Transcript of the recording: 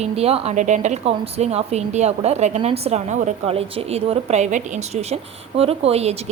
India and Dental Counselling of India கூட ரெகனைஸ்டான ஒரு college. இது ஒரு ப்ரைவேட் இன்ஸ்டியூஷன், ஒரு கோ.